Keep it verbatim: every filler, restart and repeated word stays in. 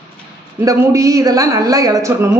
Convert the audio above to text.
இந்த முடி இதெல்லாம் நல்லா இழைச்சிடணும்.